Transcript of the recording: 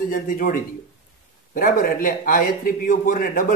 ઓક્સિજનથી જોડી દો, બરાબર? એટલે આ H3PO4 ને ડબલ.